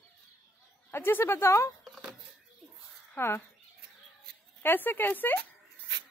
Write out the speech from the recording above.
अच्छे से बताओ। हाँ, कैसे कैसे?